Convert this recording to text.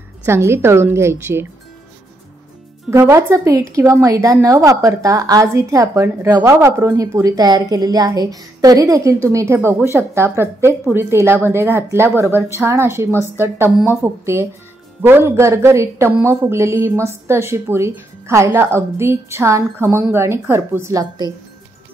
चांगली तळून घ्यायची. गव्हाचं पीठ किंवा मैदा न वापरता आज इथे आपण रवा वापरून ही पुरी तयार केलेली आहे. तरी देखील तुम्ही इथे बघू शकता प्रत्येक पुरी तेलामध्ये घातल्याबरोबर छान अशी मस्त टम्म फुगते. गोल गरगरीत टम्म फुगलेली ही मस्त अशी पुरी खायला अगदी छान खमंग आणि खरपूस लागते.